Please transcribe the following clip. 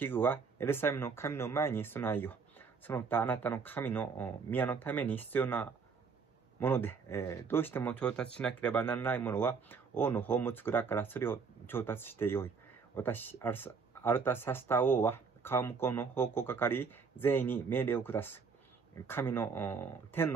器具はエルサレムの神の前に備えよ。その他あなたの神の宮のために必要なもので、どうしても調達しなければならないものは、王の宝物蔵からそれを調達してよい。私、アルタサスタ王は川向こうの奉公係全員に命令を下す。神の天の